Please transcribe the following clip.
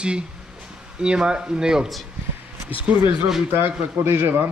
I nie ma innej opcji. I skurwiel zrobił tak, tak podejrzewam.